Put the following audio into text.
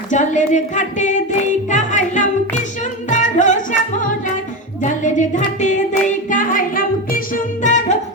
জলের ঘাটে দেইকা আইলাম কি সুন্দর শ্যামরায়, জলের ঘাটে দেইকা আইলাম কি সুন্দর।